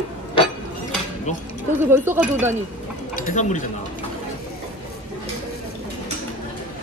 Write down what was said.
이거? 그래서 벌써 가져오다니. 해산물이잖아.